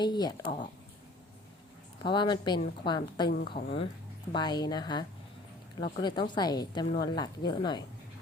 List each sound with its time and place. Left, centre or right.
0.0 s speech: centre
2.0 s a woman's voice: centre
3.2 s speech: left
3.5 s a woman's voice: left